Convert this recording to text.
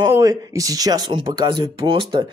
И сейчас он показывает просто.